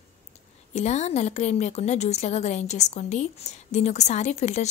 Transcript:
ఇలా నలకలేం లేకుండా జ్యూస్ లాగా గ్రైండ్ చేసుకోండి. దీన్ని ఒకసారి ఫిల్టర్